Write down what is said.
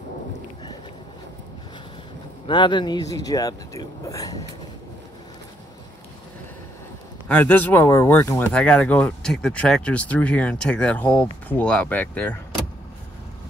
Not an easy job to do. All right, this is what we're working with. I got to go take the tractors through here and take that whole pool out back there.